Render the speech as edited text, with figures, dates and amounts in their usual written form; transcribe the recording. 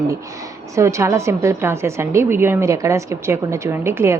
So చాలా simple process అండి. వీడియోని మీరు ఎక్కడా స్కిప్ చేయకుండా చూడండి, క్లియర్.